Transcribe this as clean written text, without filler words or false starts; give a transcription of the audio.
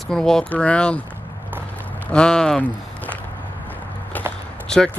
Gonna walk around, check